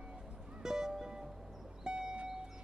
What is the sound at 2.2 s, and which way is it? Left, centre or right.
Vehicle, centre.